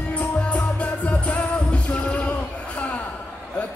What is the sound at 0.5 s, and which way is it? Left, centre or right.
Music, centre.